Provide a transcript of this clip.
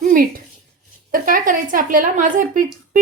मीठ. तर काय करायचं आपल्याला, माझं हे पीठ.